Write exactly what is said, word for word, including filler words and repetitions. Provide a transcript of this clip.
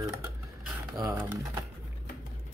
Um,